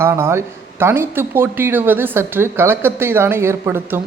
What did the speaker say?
ஆனால் தனித்து போட்டியிடுவது சற்று கலக்கத்தை தானே ஏற்படுத்தும்.